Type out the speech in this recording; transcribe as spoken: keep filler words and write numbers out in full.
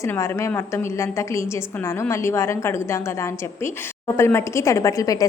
వారమే మొత్తం ఇల్లంతా క్లీన్ చేసుకున్నాను. మళ్ళీ వారం కడుగుదాం కదా అని చెప్పి లోపల మట్టికి తడి బట్టలు పెట్టేసి.